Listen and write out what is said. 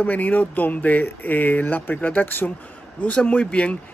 Femenino donde las películas de acción lucen muy bien.